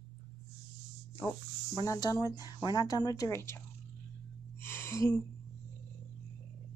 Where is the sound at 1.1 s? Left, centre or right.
Centre.